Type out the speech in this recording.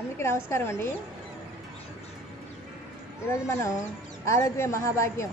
అందరికీ నమస్కారం అండి. ఈరోజు మనం ఆరోగ్యమే మహాభాగ్యం.